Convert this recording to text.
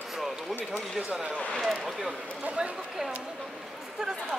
오늘 경기 이겼잖아요. 네. 어때요? 너무 행복해요. 스트레스 다.